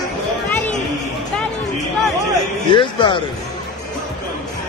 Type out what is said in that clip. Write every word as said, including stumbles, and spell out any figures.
Batting, batting, He is batting.